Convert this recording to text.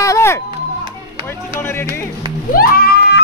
कोही चिचाउन रेडी?